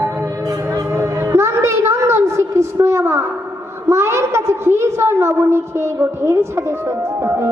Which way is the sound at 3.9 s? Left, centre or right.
Right.